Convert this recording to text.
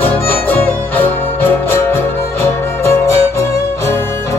(no speech)